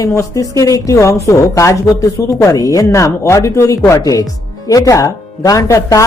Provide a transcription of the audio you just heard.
মস্তিষ্কের একটি অংশ কাজ করতে শুরু করে, এর নাম অডিটরি কর্টেক্স। এটা গানটা।